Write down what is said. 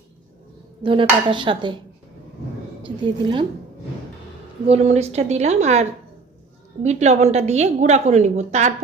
ধনে পাতার সাথে দিয়ে দিলাম, গোলমরিচটা দিলাম আর বিট লবণটা দিয়ে গুঁড়া করে নিব।